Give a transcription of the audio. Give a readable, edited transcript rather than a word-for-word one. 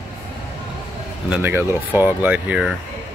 And then they got a little fog light here.